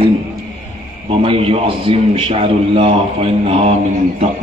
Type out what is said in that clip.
ومن يعظم شعائر الله فإنها من تقوى.